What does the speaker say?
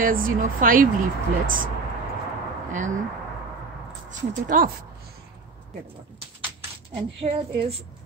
There's, you know, 5 leaflets, and snip it off. Forget about it. And here is